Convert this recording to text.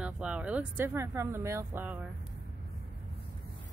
Flower. It looks different from the male flower.